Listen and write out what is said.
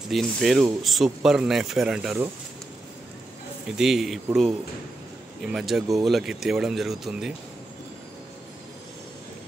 దీని పేరు super Napier అంటారు. ఇది ఇప్పుడు ఈ మధ్య గోవులకి తేవడం జరుగుతుంది.